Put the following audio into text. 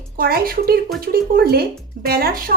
কড়াইশুঁটির কচুরি করলে বেলার।